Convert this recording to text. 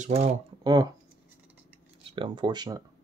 As well. Oh, it's a bit unfortunate.